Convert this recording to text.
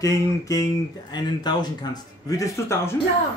Gegen einen tauschen kannst. Würdest du tauschen? Ja.